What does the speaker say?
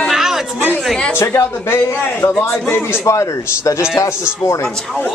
Wow, it's moving. Check out the live baby spiders that just hatched this morning.